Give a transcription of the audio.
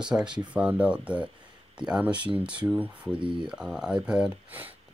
Just actually found out that the iMaschine 2 for the iPad